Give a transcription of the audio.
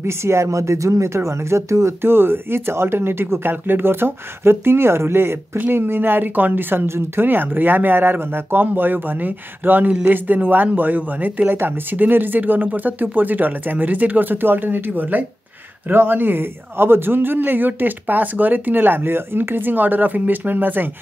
बिसिआर मध्ये जुन मेथड भनेको छ, त्यो इच अल्टरनेटिभको क्यालकुलेट गर्छौँ र तिनीहरूले प्रिलिमिनारी कन्डिसन जुन थियो नि हाम्रो, एमआरआर भन्दा कम भयो भने र अनि लेस देन 1 भयो भने त्यसलाई त हामीले सिधै नै रिजेक्ट गर्नुपर्छ। त्यो प्रोजेक्टहरूलाई चाहिँ हामी रिजेक्ट गर्छौँ, त्यो अल्टरनेटिभहरूलाई। र अनि अब जुन जुनले यो टेस्ट पास गरे, तिनीहरूलाई हामीले increasing order of इन्भेस्टमेन्टमा चाहिँ।